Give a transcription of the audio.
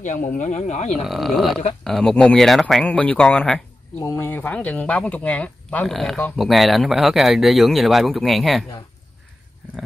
Mùng nhỏ nhỏ nhỏ gì nè, dưỡng lại cho khách. Một mùng vậy là nó khoảng bao nhiêu con anh hả? Mùng này khoảng chừng 30-40 ngàn, 30-40 ngàn con. Một ngày là nó phải hớt ra để dưỡng vậy là 30-40 ngàn ha. Dạ.